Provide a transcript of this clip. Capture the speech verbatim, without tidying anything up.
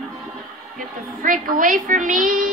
Get the frick away from me!